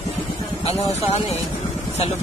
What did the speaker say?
Ano sa ano eh, sa loob.